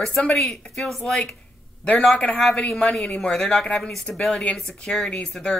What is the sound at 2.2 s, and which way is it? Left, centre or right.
Speech, centre.